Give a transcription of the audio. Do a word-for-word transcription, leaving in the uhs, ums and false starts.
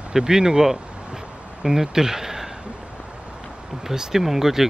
Тэгээ би нөгөө өнөөдөр Positive Mongolia.